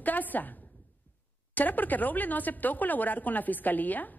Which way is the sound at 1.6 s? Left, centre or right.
Left.